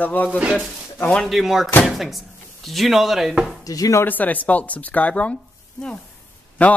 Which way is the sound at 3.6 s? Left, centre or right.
Left.